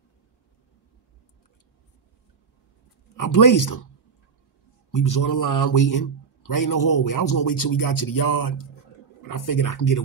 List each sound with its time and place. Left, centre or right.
3.2 s a man's voice: left
4.9 s a man's voice: left